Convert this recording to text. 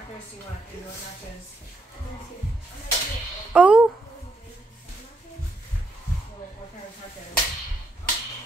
Tacos do you want? Or you want nachos? Oh. Well, what kind of tacos?